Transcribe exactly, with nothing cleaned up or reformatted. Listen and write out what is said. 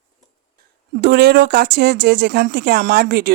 দূরেরও কাছে যে যেখান থেকে আমার ভিডিও।